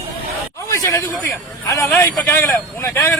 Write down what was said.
Permission எதுக்கு கொடுத்தீங்க? அதெல்லாம் இப்ப கேட்கல. உன்னை கேக்குற.